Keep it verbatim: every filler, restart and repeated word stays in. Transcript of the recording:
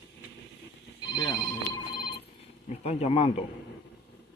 Vean, amigos, me están llamando.